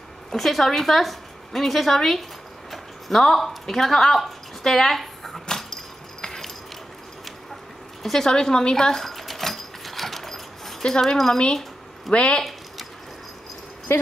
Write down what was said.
You say sorry first. Mimi say sorry. No, you cannot come out. Stay there. You say sorry to mommy first. Say sorry to mommy. Wait. Say